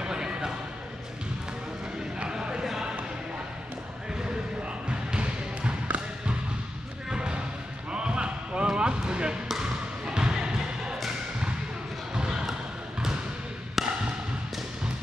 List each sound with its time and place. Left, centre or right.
0.0 s a sound: centre
2.1 s a sound: right
2.6 s basketball bounce: centre
4.6 s basketball bounce: right
7.1 s basketball bounce: right
12.1 s basketball bounce: centre
13.8 s wood block: centre